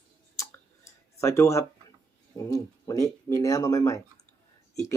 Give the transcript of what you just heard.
ซอยจุครับ วันนี้มีเนื้อมาใหม่ๆ อีก